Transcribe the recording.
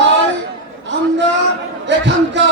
আমরা এখানকার।